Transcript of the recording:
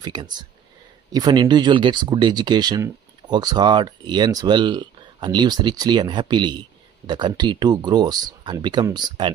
Significance. If an individual gets good education, works hard, earns well, and lives richly and happily, the country too grows and becomes an